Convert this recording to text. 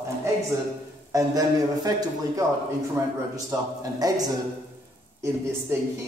And exit, and then we have effectively got increment register and exit in this thing here.